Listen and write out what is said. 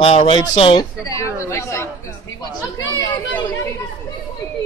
All right, so. He wants to film y'all selling fetuses.